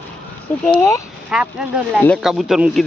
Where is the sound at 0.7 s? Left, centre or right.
Centre.